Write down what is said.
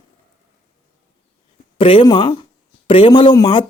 ప్రేమలో మాత్రమే.